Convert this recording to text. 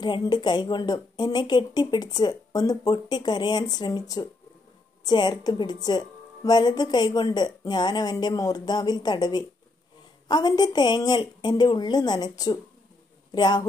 രണ്ട് കൈകൊണ്ടും എന്നെ കെട്ടിപ്പിടിച്ച് ഒന്ന് പൊട്ടിക്കരയാൻ ശ്രമിച്ചു. ചേർത്ത് പിടിച്ച് വലത് കൈകൊണ്ട് ഞാൻ അവന്റെ മൂർധാവിൽ തടവി. അവന്റെ തേങ്ങൽ എന്റെ ഉള്ളു നനച്ചു. രാഹുൽ.